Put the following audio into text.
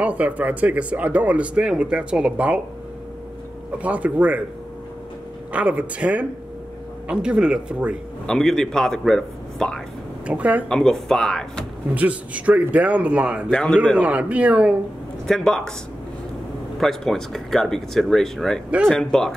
Mouth after I take it. So I don't understand what that's all about. Apothic Red. Out of a 10, I'm giving it a 3. I'm gonna give the Apothic Red a 5. Okay. I'm gonna go 5. Just straight down the line. Down the middle line. $10. Price points gotta be consideration, right? Yeah. $10.